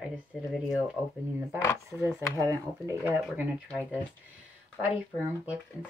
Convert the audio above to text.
I just did a video opening the box to this. I haven't opened it yet. We're going to try this Bodyfirm Lip and